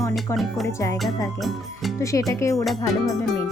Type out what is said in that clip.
অনেক অনেক করে জায়গা থাকে, তো সেটাকে ওরা ভালোভাবে।